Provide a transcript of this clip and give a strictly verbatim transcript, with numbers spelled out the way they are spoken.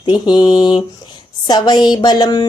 स वै बलं।